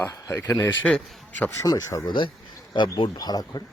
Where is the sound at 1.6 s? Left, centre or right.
Left.